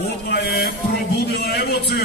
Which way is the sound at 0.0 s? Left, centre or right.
Left.